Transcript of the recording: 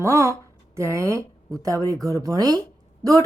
તેણે ઉતાવળે ઘર ભણી દોટ.